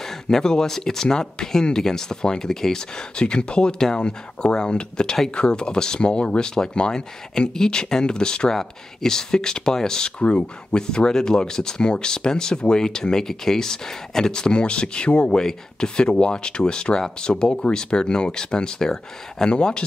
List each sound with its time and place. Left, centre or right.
0.0 s speech: centre; by 15.3 s left
15.3 s speech: centre